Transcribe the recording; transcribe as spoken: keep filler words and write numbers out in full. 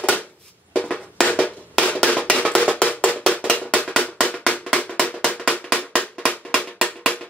(no speech)